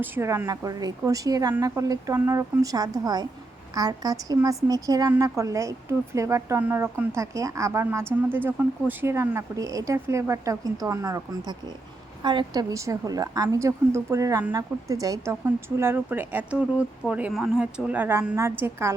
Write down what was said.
কষিয়ে রান্না করি। কষিয়ে রান্না করলে একটু অন্যরকম স্বাদ হয়, আর কাচকি মাছ মেখে রান্না করলে একটু ফ্লেভারটা অন্যরকম থাকে। আবার মাঝে মধ্যে যখন কষিয়ে রান্না করি, এটার ফ্লেভারটাও কিন্তু অন্যরকম থাকে। আর একটা বিষয় হলো, আমি যখন দুপুরে রান্না করতে যাই তখন চুলার উপরে এত রোদ পড়ে, মনে হয় চুলা রান্নার যে